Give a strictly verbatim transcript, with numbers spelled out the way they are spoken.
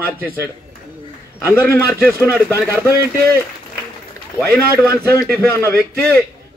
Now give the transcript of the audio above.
మార్చేశాడు, అందరినీ మార్చేసుకున్నాడు. దానికి అర్థం ఏంటి? Why not one seventy five అన్న వ్యక్తి.